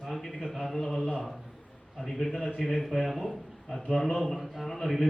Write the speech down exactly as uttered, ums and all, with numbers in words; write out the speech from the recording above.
సాంకేతిక కారణాల వల్ల అది విడుదల చేయలేకపోయాము. ఆ త్వరలో మన ఛానల్లో రిలీజ్.